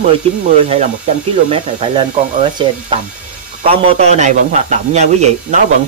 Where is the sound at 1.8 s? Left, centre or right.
Centre.